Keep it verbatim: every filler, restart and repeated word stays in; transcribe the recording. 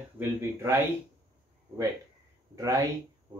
Will be dry, wet, dry.